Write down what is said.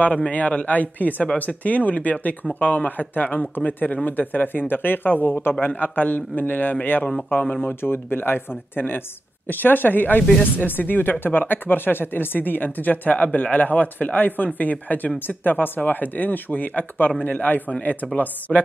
بمعيار ال IP 67 واللي بيعطيك مقاومة حتى عمق متر لمدة 30 دقيقة، وهو طبعا أقل من معيار المقاومة الموجود بالايفون 10s. الشاشة هي IPS LCD، وتعتبر أكبر شاشة LCD أنتجتها أبل على هواتف الآيفون، فهي بحجم 6.1 إنش وهي أكبر من الآيفون 8 Plus.